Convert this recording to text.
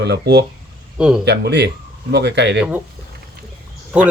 ละปู จันทบุรีมันบ่ใกล้ๆเด้ พูด